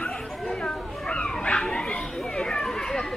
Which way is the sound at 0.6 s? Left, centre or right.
Centre.